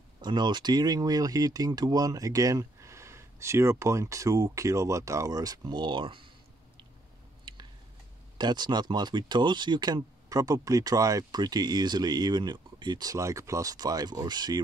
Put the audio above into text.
No steering wheel heating to 1 again, 0.2 kilowatt hours more. That's not much. With those you can probably drive pretty easily, even it's like +5 or 0.